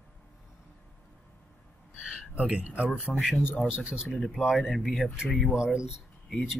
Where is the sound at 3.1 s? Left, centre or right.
Left.